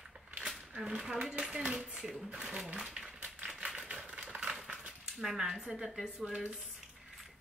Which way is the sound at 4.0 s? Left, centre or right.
Right.